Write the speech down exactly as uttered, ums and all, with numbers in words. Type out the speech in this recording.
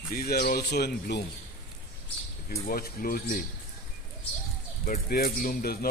These are also in bloom, if you watch closely, but their bloom does not.